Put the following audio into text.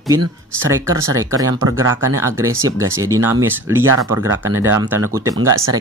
Striker-striker yang pergerakannya agresif guys ya, dinamis, liar pergerakannya dalam tanda kutip, enggak.